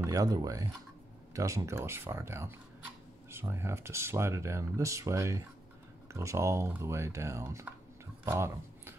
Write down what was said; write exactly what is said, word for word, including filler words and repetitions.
The other way, it doesn't go as far down. So I have to slide it in this way, goes all the way down to the bottom.